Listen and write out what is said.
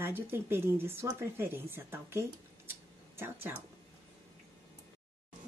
O temperinho de sua preferência, tá ok? Tchau, tchau.